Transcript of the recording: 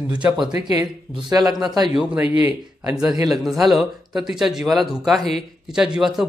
सिंधूच्या पत्रिकेत दुसऱ्या लग्नाचा योग नाहीये आणि जर हे लग्न झालं तर तिच्या जीवाला धोका आहे, तिच्या जीवाचं.